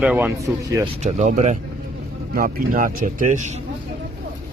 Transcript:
Łańcuchy jeszcze dobre. Napinacze też.